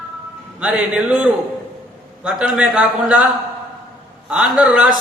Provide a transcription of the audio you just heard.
మరి నెల్లూరు పట్టణమే కాకుండా ఆంధ్ర రాష్ట్ర.